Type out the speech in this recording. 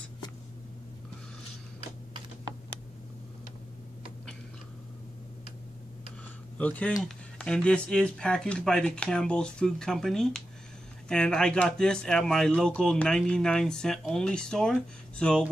Okay, and this is packaged by the Campbell's Food Company. And I got this at my local 99 cent only store. So